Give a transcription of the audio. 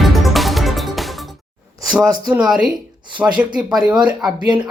Swasth Nari Swashakti Parivar Abhiyan.